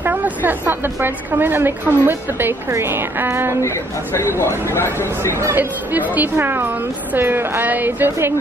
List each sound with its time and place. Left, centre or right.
0.0 s a woman's voice: right
3.6 s speech: left
5.4 s a woman's voice: right